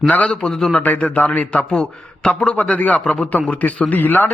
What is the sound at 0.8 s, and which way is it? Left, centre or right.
Speech, left.